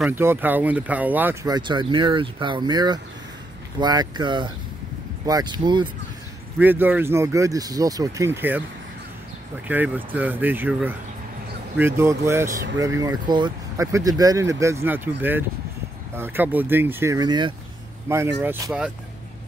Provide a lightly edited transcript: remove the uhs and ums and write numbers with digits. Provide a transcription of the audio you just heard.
Front door, power window, power locks, right side mirror is a power mirror. Black smooth. Rear door is no good. This is also a king cab. Okay, but there's your rear door glass, whatever you want to call it. I put the bed in. The bed's not too bad. A couple of dings here and there. Minor rust spot.